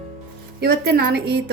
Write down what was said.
ಇವತ್ತೇ ನಾನು ಈ